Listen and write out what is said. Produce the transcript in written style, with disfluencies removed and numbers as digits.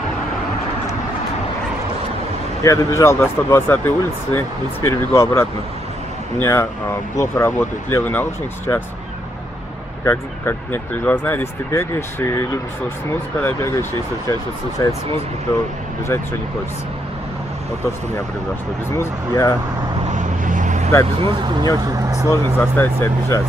Я добежал до 120-й улицы и теперь бегу обратно. У меня плохо работает левый наушник сейчас. Как некоторые из вас знают, если ты бегаешь и любишь слушать музыку, когда бегаешь, если у тебя что-то случается с музыкой, то бежать еще не хочется. Вот то, что у меня произошло. Без музыки я... Да, без музыки мне очень сложно заставить себя бежать.